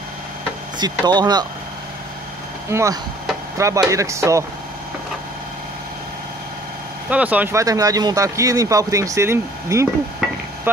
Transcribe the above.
Se torna uma trabalheira que só. Então, pessoal, a gente vai terminar de montar aqui, limpar o que tem que ser limpo.